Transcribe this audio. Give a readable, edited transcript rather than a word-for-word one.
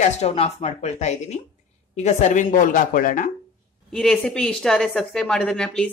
Gas ಸ್ಟವ್ನ of ಮಾಡ್ಕೊಳ್ತಾ ಇದ್ದೀನಿ. ಈಗ ಸರ್ವಿಂಗ್ ಬೌಲ್ಗೆ ಹಾಕೊಳ್ಳೋಣ. ಈ ರೆಸಿಪಿ ಇಷ್ಟ ಆದರೆ ಸಬ್ಸ್ಕ್ರೈಬ್ ಮಾಡೋದನ್ನ ಪ್ಲೀಸ್.